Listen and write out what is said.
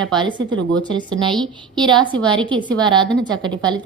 పరిస్థితులు గోచరిస్తున్నాయి. ఈ రాశి వారికి శివారాధన చక్కటి ఫలితం.